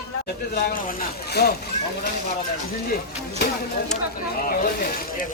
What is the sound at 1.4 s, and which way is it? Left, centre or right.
Speech, left.